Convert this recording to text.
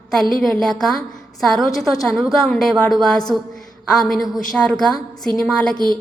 తల్లి వెళ్ళాక సరోజతో చనువుగా ఉండేవాడు వాసు. ఆమెను హుషారుగా సినిమాలకి,